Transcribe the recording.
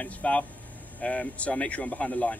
It's foul, so I make sure I'm behind the line.